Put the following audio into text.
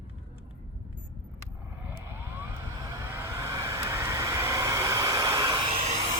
(no speech)